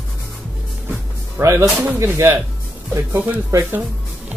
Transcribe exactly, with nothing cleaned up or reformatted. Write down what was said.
Right, let's see what we're gonna get. Did Coco just break something?